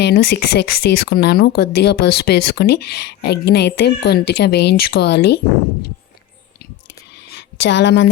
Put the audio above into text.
నేను 6 ఎగ్స్ తీసుకున్నాను. కొద్దిగా పసుపు వేసుకుని ఎగ్ని అయితే కొద్దిగా వేయించుకోవాలి. చాలామంది.